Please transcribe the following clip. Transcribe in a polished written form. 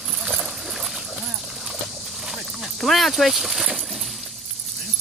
Come on out, Twitch.